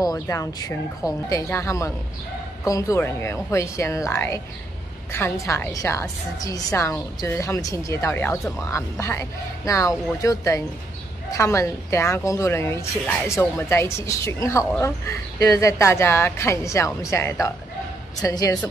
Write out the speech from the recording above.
这样全空。等一下他们工作人员会先来勘察一下，实际上就是他们清洁到底要怎么安排。那我就等他们等一下工作人员一起来的时候，我们再一起巡好了，就是在大家看一下我们现在到呈现什么。